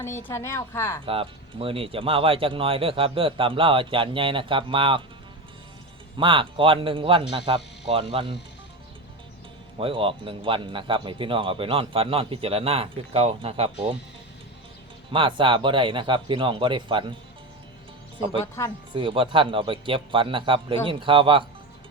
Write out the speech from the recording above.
นี Channel ค่ะ ครับมื้อนี้จะมาไหว้จักหน่อยเด้อครับเด้อตามเล่าอาจารย์ใหญ่นะครับ มาก่อนหนึ่งวันนะครับ ก่อนวันหวยออกหนึ่งวันนะครับให้พี่น้องเอาไปนอนฝันนอนพิจารณาคือเก่านะครับ ผม มาซาบ่ได้นะครับ พี่น้องบ่ได้ฝัน ซื้อบ่ทัน ซื้อบ่ทันเอาไปเก็บฝันนะครับเลยยินข่าวว่า